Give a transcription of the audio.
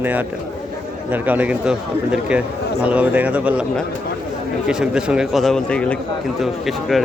হাট, যার কারণে কিন্তু আপনাদেরকে ভালোভাবে দেখাতে পারলাম না। কৃষকদের সঙ্গে কথা বলতে গেলে কিন্তু কৃষকরা।